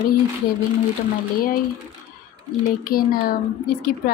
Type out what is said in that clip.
बड़ी ही क्रेविंग हुई तो मैं ले आई, लेकिन इसकी।